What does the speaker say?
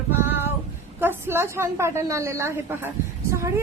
Wow, कसला छान pattern आलेला आहे पहा. साडी.